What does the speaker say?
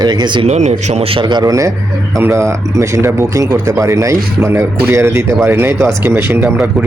রেখেছিল, নেট সমস্যার কারণে আমরা মেশিনটা বুকিং করতে পারি নাই, মানে কুরিয়ারে দিতে পারি নাই। তো আজকে মেশিনটা আমরা।